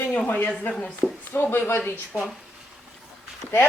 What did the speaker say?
До нього я звернусь. Спробуй водичку.